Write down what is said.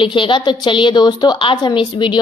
लिखिएगा। तो चलिए दोस्तों, आज हम इस वीडियो।